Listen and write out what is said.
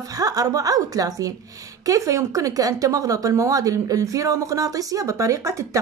صفحة 34. كيف يمكنك أن تمغنط المواد الفيرومغناطيسية بطريقة؟